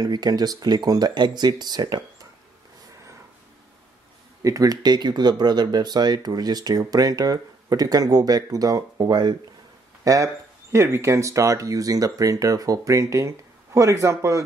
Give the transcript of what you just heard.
We can just click on the exit setup. It will take you to the Brother website to register your printer, but you can go back to the mobile app. Here we can start using the printer for printing. For example,